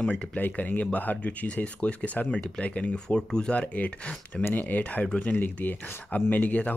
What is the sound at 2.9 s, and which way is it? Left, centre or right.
Speech, centre.